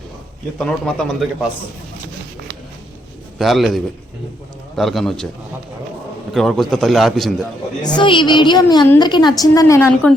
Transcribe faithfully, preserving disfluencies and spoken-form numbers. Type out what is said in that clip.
ये तनोट माता मंदिर के पास। పేరలేదు, ఇవి పేరకన్నా వచ్చాయి. ఇక్కడ వరకు వస్తే తల్లి ఆపేసింది. సో ఈ వీడియో మీ అందరికీ నచ్చిందని నేను అనుకుంటున్నాను.